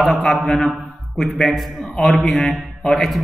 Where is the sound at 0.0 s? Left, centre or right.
Centre.